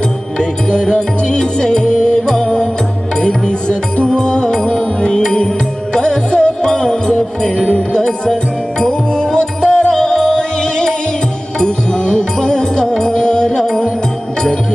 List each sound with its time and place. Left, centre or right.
0.4 s music: centre